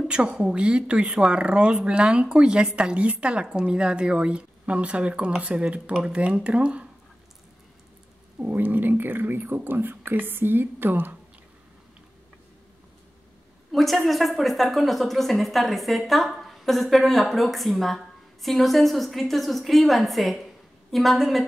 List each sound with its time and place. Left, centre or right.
0.1 s a woman's voice: centre
8.4 s speech: right
13.7 s a woman's voice: centre